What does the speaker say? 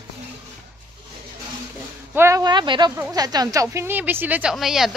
Bora wa bai rao brouh sa chon chaoh phi ni bisi le chaoh nai ya.